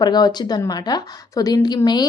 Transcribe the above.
వచ్చింది అనమాట. సో దీనికి మెయిన్.